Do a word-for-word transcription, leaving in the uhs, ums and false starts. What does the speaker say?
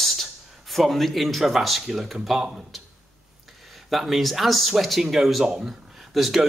From the intravascular compartment. That means as sweating goes on, there's going